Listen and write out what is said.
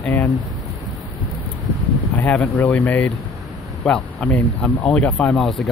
And I haven't really made, well, I mean, I'm only got 5 miles to go.